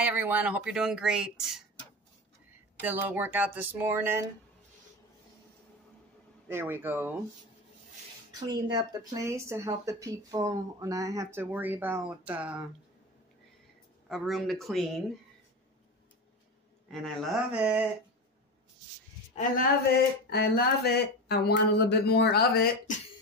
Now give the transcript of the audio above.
Hi everyone, I hope you're doing great. Did a little workout this morning. There we go. Cleaned up the place to help the people and I have to worry about a room to clean. And I love it. I love it. I love it. I want a little bit more of it.